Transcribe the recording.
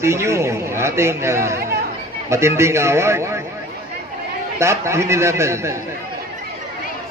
Continue ating matinding award. Top Unilevel.